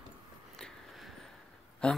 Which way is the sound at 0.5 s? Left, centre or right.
Centre.